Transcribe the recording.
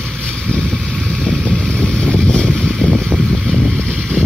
(no speech)